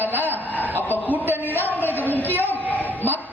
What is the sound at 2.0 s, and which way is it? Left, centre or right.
Speech, left.